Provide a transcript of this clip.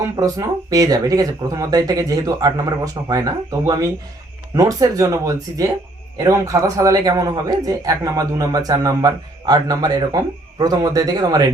প্রশ্ন পেয়ে যাবে, ঠিক আছে। প্রথম অধ্যায় থেকে যেহেতু 8 নম্বরের প্রশ্ন হয় না, তবু আমি নোটসের জন্য বলছি যে এরকম খাতা সাজালে কেমন হবে যে 1 নম্বর, 2 নম্বর, 4 নম্বর, 8 নম্বর এরকম প্রথম অধ্যায় থেকে তোমরা রেডি।